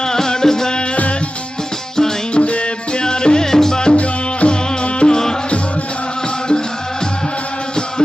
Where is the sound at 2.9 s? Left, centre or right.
Left.